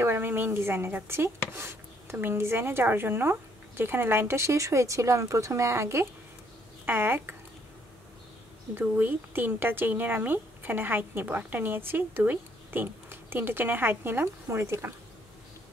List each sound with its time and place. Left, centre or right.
0.0 s a woman's voice: right
8.9 s a woman's voice: right